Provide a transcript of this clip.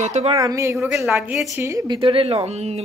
যতবার আমি এগুলোকে লাগিয়েছি ভিতরে।